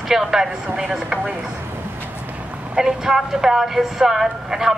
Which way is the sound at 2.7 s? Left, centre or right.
Centre.